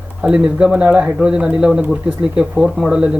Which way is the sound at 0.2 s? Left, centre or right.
Centre.